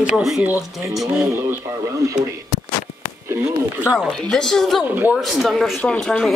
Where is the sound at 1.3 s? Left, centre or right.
Right.